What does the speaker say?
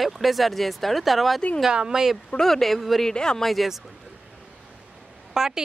ఒకటేసారి చేస్తాడు. తర్వాత ఇంకా అమ్మాయి ఎప్పుడు ఎవ్రీడే అమ్మాయి చేసుకుంటుంది. పార్టీ.